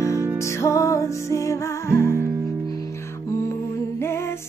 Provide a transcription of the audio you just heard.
Toziva mune.